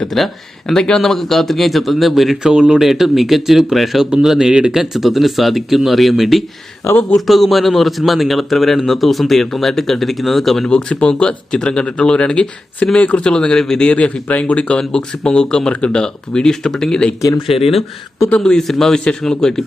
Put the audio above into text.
എന്തൊക്കെയാണ് നമുക്ക് കാത്തിരിക്കാൻ ചിത്രത്തിന്റെ വരും ഷോകളിലൂടെയായിട്ട് മികച്ചൊരു പ്രേക്ഷക പിന്തുണ നേടിയെടുക്കാൻ ചിത്രത്തിന് സാധിക്കുമെന്ന് അറിയാൻ വേണ്ടി. അപ്പോൾ പുഷ്പകുമാരൻ എന്ന് പറഞ്ഞ സിനിമ നിങ്ങൾ എത്ര പേരാണ് ഇന്നത്തെ ദിവസം തിയേറ്ററിനായിട്ട് കണ്ടിരിക്കുന്നത്? കമന്റ് ബോക്സിൽ പങ്കുക. ചിത്രം കണ്ടിട്ടുള്ളവരാണെങ്കിൽ സിനിമയെക്കുറിച്ചുള്ള നിങ്ങളുടെ വിലയേറിയ അഭിപ്രായം കൂടി കമന്റ് ബോക്സിൽ പങ്കുവെക്കാൻ മറക്കണ്ട. അപ്പോൾ വീഡിയോ ഇഷ്ടപ്പെട്ടെങ്കിൽ ലൈക്ക് ചെയ്യാനും ഷെയർ ചെയ്യാനും പുത്തൻ പുതിയ സിനിമാ വിശേഷങ്ങൾക്കുമായിട്ട്.